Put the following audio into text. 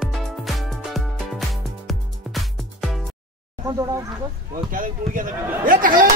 कौन तोड़ा फोकस? वो क्या टूट गया था।